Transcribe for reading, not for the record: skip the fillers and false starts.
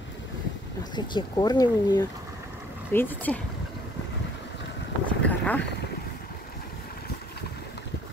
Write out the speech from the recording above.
Вот какие корни у нее. Видите? Кора.